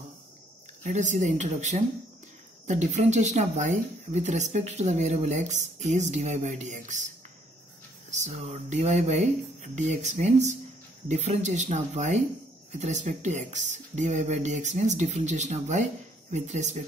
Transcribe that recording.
Let us see the introduction. The differentiation of y with respect to the variable x is dy by dx. So dy by dx means differentiation of y with respect to x. Dy by dx means differentiation of y with respect